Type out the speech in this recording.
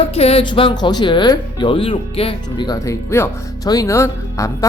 이렇게 주방 거실 여유롭게 준비가 되어 있고요. 저희는 안방.